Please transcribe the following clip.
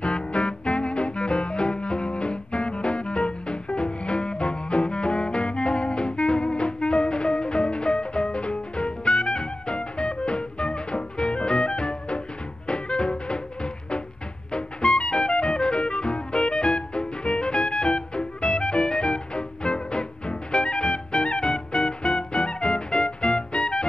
(no speech)